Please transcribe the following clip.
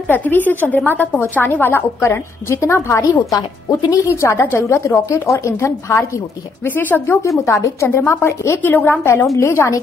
पृथ्वी से चंद्रमा तक पहुंचाने वाला उपकरण जितना भारी होता है, उतनी ही ज्यादा जरूरत रॉकेट और ईंधन भार की होती है। विशेषज्ञों के मुताबिक चंद्रमा पर 1 किलोग्राम पेलोड ले जाने।